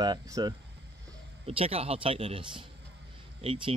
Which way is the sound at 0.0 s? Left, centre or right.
Centre.